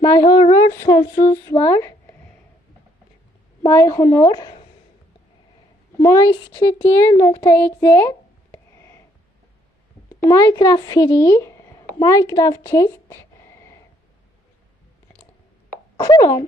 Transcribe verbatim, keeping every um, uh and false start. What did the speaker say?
My Horror sonsuz var. My Honor. My nokta exe, Minecraft Free, Minecraft Chest, Chrome.